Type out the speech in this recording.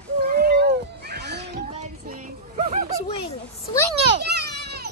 Swing. Swing it!